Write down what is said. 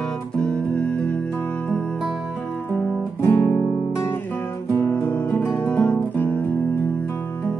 A te, Dio uguale a te.